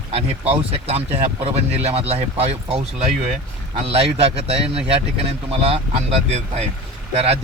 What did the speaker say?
आणि हे पाऊस एक तर आमच्या ह्या परभणी जिल्ह्यामधला हे पाऊस लाईव्ह आहे आणि लाईव्ह दाखवत आहे आणि ह्या ठिकाणी तुम्हाला अंदाज देत आहे. तर राज्य.